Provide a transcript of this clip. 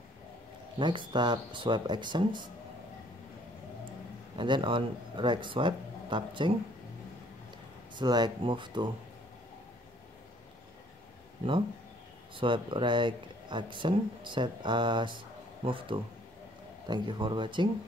Next, tap swipe actions, and then on right swipe, tap change, select move to. No, swipe right action set as move to. Thank you for watching.